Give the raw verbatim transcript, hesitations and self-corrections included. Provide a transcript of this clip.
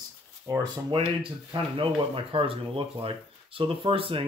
Or some way to kind of know what my car is gonna look like. So the first thing